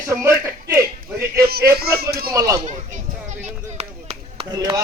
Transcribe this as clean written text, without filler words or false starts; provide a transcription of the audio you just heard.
100% म्हणजे A+ मध्ये तुम्हाला लागू होते. धन्यवाद.